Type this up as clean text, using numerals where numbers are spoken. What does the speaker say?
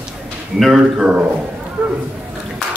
Nerd Girl.